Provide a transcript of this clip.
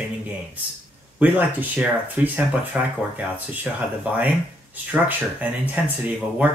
Training gains. We'd like to share 3 sample track workouts to show how the volume, structure, and intensity of a workout.